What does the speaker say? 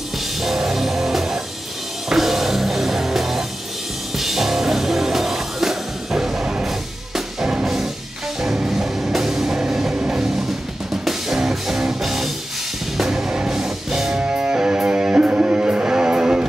(no speech)